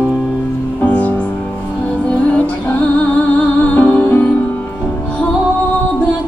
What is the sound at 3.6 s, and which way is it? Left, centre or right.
Music, left.